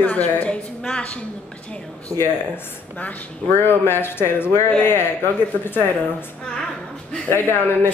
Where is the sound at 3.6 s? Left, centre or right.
Left.